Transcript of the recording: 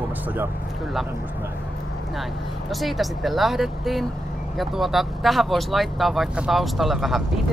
Suomessa ja Kyllä. Näin. Näin. No siitä sitten lähdettiin ja tähän voisi laittaa vaikka taustalle vähän.